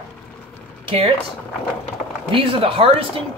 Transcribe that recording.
Carrots. These are the hardest and